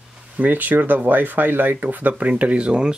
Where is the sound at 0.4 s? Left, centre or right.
Right.